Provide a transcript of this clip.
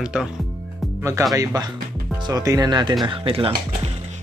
Ito, magkakaiba. So, tingnan natin na. Wait lang.